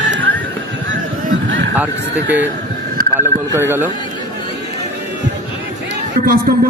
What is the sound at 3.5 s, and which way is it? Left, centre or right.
Speech, centre.